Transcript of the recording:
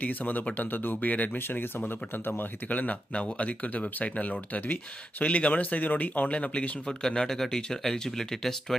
ಸಂಬಂಧಪಟ್ಟಂಥದ್ದು, ಬಿ.ಎಡ್ ಅಡ್ಮಿಷನ್ಗೆ ಸಂಬಂಧಪಟ್ಟಂಥ ಮಾಹಿತಿಗಳನ್ನು ನಾವು ಅಧಿಕೃತ ವೆಬ್ಸೈಟ್ನಲ್ಲಿ ನೋಡ್ತಾ ಇದ್ವಿ. ಸೊ ಇಲ್ಲಿ ಗಮನಿಸ್ತಾ ಇದೀವಿ ನೋಡಿ, online application for Karnataka Teacher Eligibility Test.